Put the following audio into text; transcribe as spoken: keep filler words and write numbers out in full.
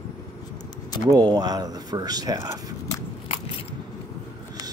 roll out of the first half.